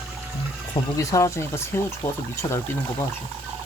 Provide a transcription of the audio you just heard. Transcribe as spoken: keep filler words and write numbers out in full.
거북이 사라지니까 새우 좋아서 미쳐 날뛰는 거 봐, 아주.